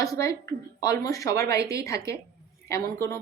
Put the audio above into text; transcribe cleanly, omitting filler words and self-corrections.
Scotch-Brite almost সবার বাড়িতেই থাকে, এমন কোনো।